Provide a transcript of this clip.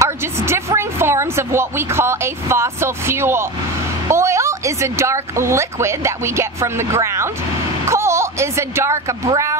Are just differing forms of what we call a fossil fuel. Oil is a dark liquid that we get from the ground. Coal is a dark brown